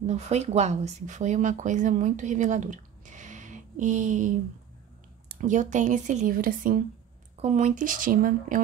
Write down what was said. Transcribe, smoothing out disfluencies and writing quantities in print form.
Não foi igual, assim, foi uma coisa muito reveladora. E eu tenho esse livro, assim, com muita estima. É um